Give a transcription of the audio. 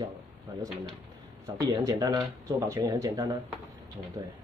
了啊，有什么难？扫地也很简单啊，做保全也很简单啊，对。